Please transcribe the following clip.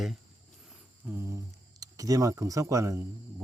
기대만큼 성과는.